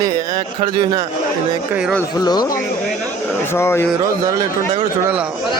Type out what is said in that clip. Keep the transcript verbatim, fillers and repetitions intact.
ఎక్కడ చూసినా నేను ఎక్క ఈరోజు ఫుల్. సో ఈరోజు ధరలు ఎట్లుంటాయి కూడా చూడాలా.